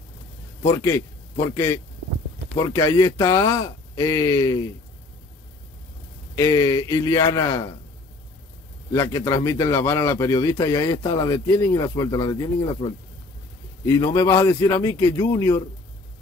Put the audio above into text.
¿Por qué? Porque ahí está Iliana, la que transmite en La Habana, la periodista, y ahí está, la detienen y la sueltan, la detienen y la sueltan. Y no me vas a decir a mí que Junior